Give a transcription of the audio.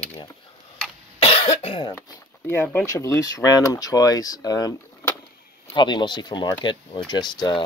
Yeah. Yeah, a bunch of loose random toys, probably mostly for market or just